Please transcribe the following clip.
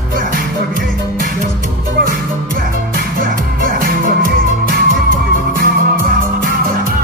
Clap, clap your hands. Let's work. Clap, clap, clap, clap your hands. Get funky with it. Clap, clap.